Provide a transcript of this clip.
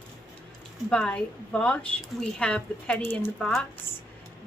By Vosh, we have the Petty in the Box.